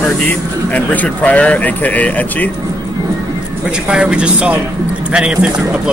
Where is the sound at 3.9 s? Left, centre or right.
Centre.